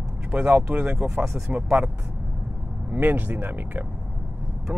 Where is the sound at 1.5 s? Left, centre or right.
Centre.